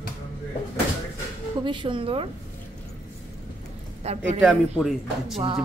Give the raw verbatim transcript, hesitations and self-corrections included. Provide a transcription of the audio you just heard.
খুবই সুন্দর। তারপরে এটা আমি পরে দিচ্ছি যে।